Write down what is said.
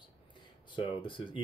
So this is